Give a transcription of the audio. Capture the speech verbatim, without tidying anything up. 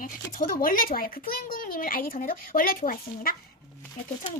근데 저도 원래 좋아해요. 그 푸인공님을 알기 전에도 원래 좋아했습니다. 이렇게 총.